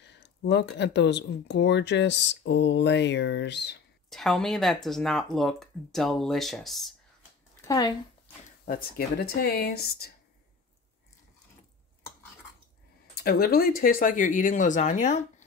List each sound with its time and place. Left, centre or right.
0.0 s speech: left
4.1 s speech: centre
7.6 s speech: centre
8.6 s speech: left
13.1 s speech: left